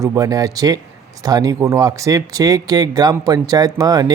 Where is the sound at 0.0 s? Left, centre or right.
Centre.